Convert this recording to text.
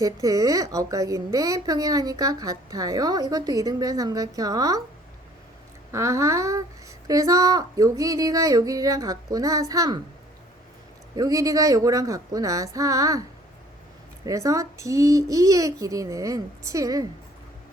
Z 억각인데 평행하니까 같아요. 이것도 이등변 삼각형. 아하. 그래서 요 길이가 요 길이랑 같구나. 3. 요 길이가 요거랑 같구나. 4. 그래서 DE의 길이는 7.